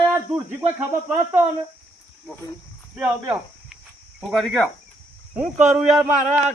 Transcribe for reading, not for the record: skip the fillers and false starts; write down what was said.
યાર દૂરથી કોઈ ખબર પડતો ને. બેહો બેહો. શું કરી ગયો? હું કરું યાર, મારા.